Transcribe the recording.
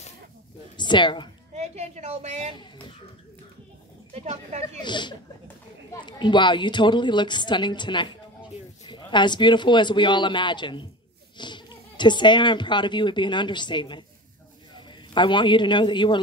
Sarah. Pay attention, old man. They talking about you. Wow, you totally look stunning tonight. As beautiful as we all imagine. To say I am proud of you would be an understatement. I want you to know that you are